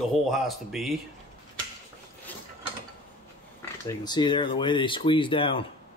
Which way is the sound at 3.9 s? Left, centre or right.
Centre.